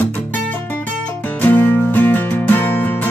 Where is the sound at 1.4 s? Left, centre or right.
Left.